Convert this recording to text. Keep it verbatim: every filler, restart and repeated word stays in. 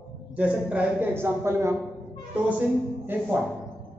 जैसे ट्रायल के एग्जांपल में हम tossing a coin.